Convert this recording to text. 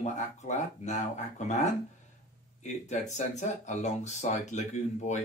Aqualad, now Aquaman, dead centre, alongside Lagoon Boy